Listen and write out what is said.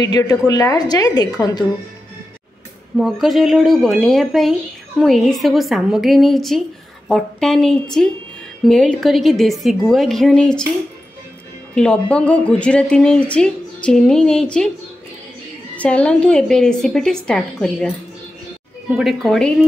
ଭିଡ଼ିଓଟାକୁ last ଯାଏ ଦେଖନ୍ତୁ। ମଗଜ ଲଡ଼ୁ ବନେଇବା ପାଇଁ ମୁଁ ଏହିସବୁ ସାମଗ୍ରୀ ନେଇଛି। ଅଟା ନେଇଛି, ମେଲ୍ଟ କରିକି ଦେଶୀ ଗୁଆ ଘିଅ ନେଇଛି, ଲବଙ୍ଗ ଗୁଜୁରାତି ନେଇଛି, ଚିନି ନେଇଛି। ଚାଲନ୍ତୁ ଏବେ ରେସିପିଟି ଷ୍ଟାର୍ଟ କରିବା। ମୁଁ ଗୋଟେ କଡ଼େଇ।